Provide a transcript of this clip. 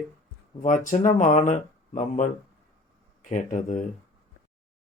വചനമാണ് നമ്മൾ കേട്ടത്.